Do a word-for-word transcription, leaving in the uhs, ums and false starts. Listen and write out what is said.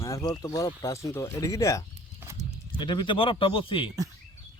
এরপর তো বরফটা আসেন তো, এটা কি? এটা ভিতরে বরফটা বলছি।